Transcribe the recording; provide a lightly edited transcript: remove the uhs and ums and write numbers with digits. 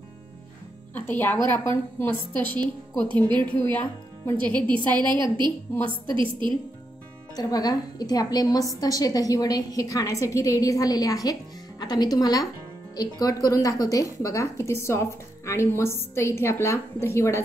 आता यावर आपण मस्त अशी कोथिंबीर ठेवूया, म्हणजे हे दिसायलाही अगदी मस्त दिसतील. तर बघा, इथे आपले मस्त असे दहीवडे हे खाण्यासाठी रेडी झालेले आहेत. आता मी तुम्हाला एक कट करून दाखवते. बघा किती सॉफ्ट आणि मस्त इथे आपला दहीवडा.